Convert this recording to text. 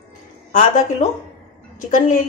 आधा kilo chicken ले।